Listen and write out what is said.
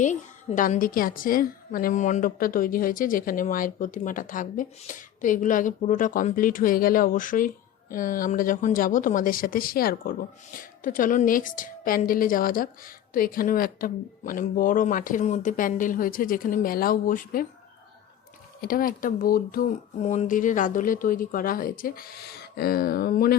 ডান দিকে আছে, মানে মণ্ডপটা তৈরি হয়েছে যেখানে মায়ের প্রতিমাটা থাকবে। তো এগুলো আগে পুরোটা কমপ্লিট হয়ে গেলে অবশ্যই আমরা যখন যাব তোমাদের সাথে শেয়ার করব। তো চলো নেক্সট প্যান্ডেলে যাওয়া যাক। তো এখানেও একটা মানে বড় মাঠের মধ্যে প্যান্ডেল হয়েছে, যেখানে মেলাও বসবে। এটাও একটা বৌদ্ধ মন্দিরের আদলে তৈরি করা হয়েছে মনে।